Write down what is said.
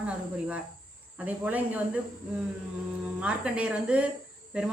அருள் புரிவார். அதே போல் இங்கே வந்து மார்க்கண்டேயர் வந்து.